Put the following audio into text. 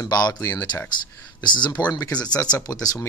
Symbolically in the text. This is important because it sets up what this will mean.